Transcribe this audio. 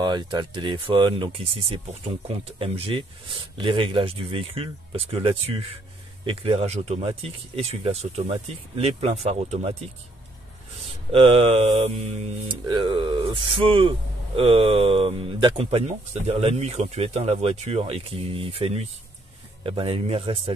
Et t'as le téléphone, donc ici c'est pour ton compte MG, les réglages du véhicule, parce que là-dessus, éclairage automatique, essuie-glace automatique, les pleins phares automatiques, feu d'accompagnement, c'est-à-dire la nuit quand tu éteins la voiture et qu'il fait nuit, eh ben, la lumière reste.